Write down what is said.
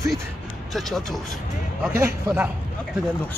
Feet, touch your toes. Okay, for now, to get loose.